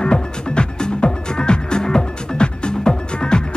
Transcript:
(no speech)